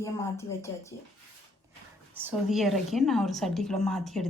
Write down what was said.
மாற்றி வச்சாச்சு. சொதி இறக்கி நான் ஒரு சட்டிக்குள்ளே மாற்றி எடுத்து.